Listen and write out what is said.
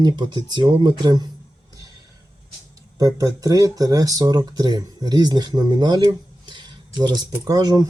Потенціометри PP3-43 різних номіналів. Зараз покажу.